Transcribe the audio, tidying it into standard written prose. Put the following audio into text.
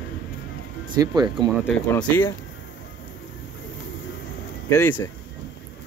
Sí, pues, como no te conocía. ¿Qué dice?